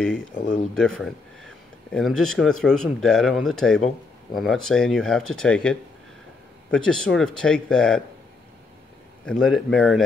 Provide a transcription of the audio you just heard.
A little different. And I'm just going to throw some data on the table. I'm not saying you have to take it, but just sort of take that and let it marinate.